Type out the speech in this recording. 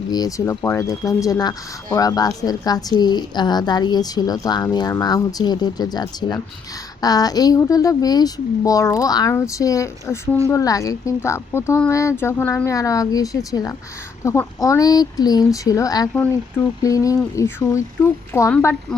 গিয়েছিল। পরে দেখলাম যে না, ওরা বাসের কাছেই দাঁড়িয়েছিল। তো আমি আর মা হচ্ছে হেঁটে হেঁটে যাচ্ছিলাম। এই হোটেলটা বেশ বড় আর হচ্ছে সুন্দর লাগে, কিন্তু প্রথমে যখন আমি আরও আগে এসেছিলাম তখন অনেক ক্লিন ছিল। এখন একটু ক্লিনিং ইস্যু একটু কম, বাট।